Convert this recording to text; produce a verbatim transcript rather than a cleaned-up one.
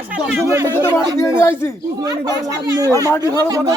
দশ হাজার টাকা মাটি কিনে নিয়ে আইছি। আর মাটি ভালো কথা।